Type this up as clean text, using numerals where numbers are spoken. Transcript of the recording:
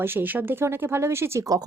সেই সব দেখে ওনাকে ভালোবেসেছি কখন।